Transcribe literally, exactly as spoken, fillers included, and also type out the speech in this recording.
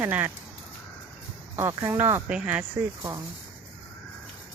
ขนาด ออกข้างนอกไปหาซื้อของ